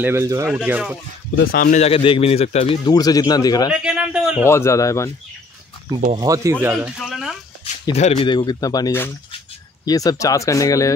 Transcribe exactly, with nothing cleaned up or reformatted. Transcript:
Level जो है उठ गया ऊपर। उधर सामने जाके देख भी नहीं सकता अभी, दूर से जितना दिख रहा है बहुत ज़्यादा है पानी, बहुत ही ज़्यादा है। इधर भी देखो कितना पानी जमा है। ये सब चार्ज करने के लिए।